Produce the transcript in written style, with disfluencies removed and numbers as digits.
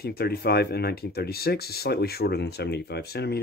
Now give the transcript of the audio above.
1935 and 1936 is slightly shorter than 75 centimeters.